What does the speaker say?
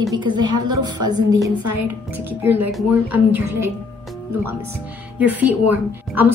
Because they have little fuzz in the inside to keep your leg warm. I mean your leg, no mames, your feet warm. I'm gonna